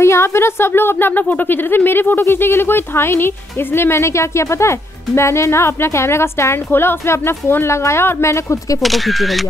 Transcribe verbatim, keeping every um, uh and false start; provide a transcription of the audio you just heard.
यहाँ पे ना सब लोग अपना अपना फोटो खींच रहे थे, मेरे फोटो खींचने के लिए कोई था ही नहीं, इसलिए मैंने क्या किया पता है, मैंने ना अपना कैमरे का स्टैंड खोला, उसमें अपना फोन लगाया और मैंने खुद के फोटो खींचे भैया।